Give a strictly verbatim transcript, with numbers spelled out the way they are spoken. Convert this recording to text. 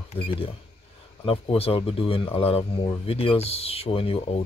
The video. And of course, I'll be doing a lot of more videos showing you how.